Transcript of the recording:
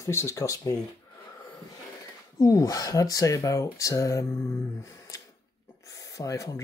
This has cost me, ooh, I'd say about 500.